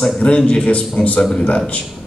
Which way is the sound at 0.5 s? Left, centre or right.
Left.